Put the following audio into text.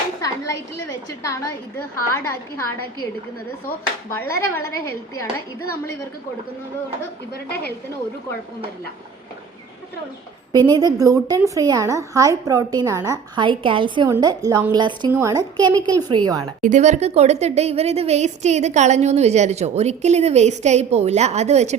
സൺലൈറ്റിൽ വെച്ചിട്ടാണ് ഇത് ഹാർഡാക്കി ഹാർഡാക്കി എടുക്കുന്നത്. സോ വളരെ വളരെ ഹെൽത്തിയാണ്. ഇത് നമ്മൾ ഇവർക്ക് കൊടുക്കുന്നത് കൊണ്ട് ഇവരുടെ ഹെൽത്തിന് ഒരു കുഴപ്പവും വരില്ല. അത്രേ ഉള്ളൂ. പിന്നെ ഇത് ഗ്ലൂട്ടൻ ഫ്രീ ആണ്, ഹൈ പ്രോട്ടീൻ ആണ്, ഹൈ കാൽസ്യം ഉണ്ട്, ലോങ് ലാസ്റ്റിംഗും ആണ്, കെമിക്കൽ ഫ്രീയും ആണ്. ഇതിവർക്ക് കൊടുത്തിട്ട് ഇവരിത് വേസ്റ്റ് ചെയ്ത് കളഞ്ഞു എന്ന് വിചാരിച്ചോ, ഒരിക്കലും ഇത് വേസ്റ്റ് ആയി പോവില്ല. അത് വെച്ചിട്ട്.